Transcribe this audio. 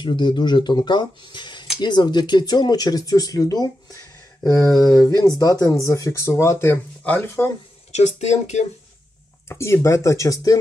Слюди дуже тонка. І завдяки цьому через цю слюду він здатен зафіксувати альфа-частинки і бета-частинки.